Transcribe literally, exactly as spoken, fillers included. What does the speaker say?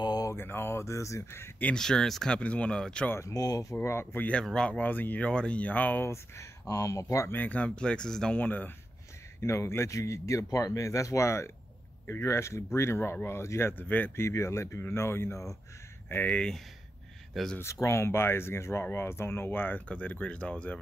And all this, and insurance companies want to charge more for rock for you having Rottweilers in your yard and in your house. Um, apartment complexes don't want to, you know, let you get apartments. That's why if you're actually breeding Rottweilers, you have to vet people or let people know, you know, hey, there's a strong bias against Rottweilers. Don't know why, because they're the greatest dogs ever.